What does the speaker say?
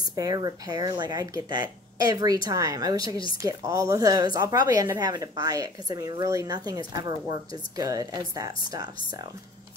Despair Repair, like I'd get that every time. I wish I could just get all of those. I'll probably end up having to buy it because, I mean, really nothing has ever worked as good as that stuff, so.